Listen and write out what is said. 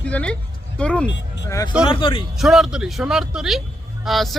কি জানি, তরুণ সোনার তরী। সোনার তরী, সোনার তরী।